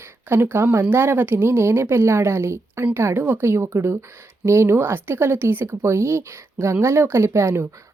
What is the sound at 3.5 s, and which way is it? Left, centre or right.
Speech, right.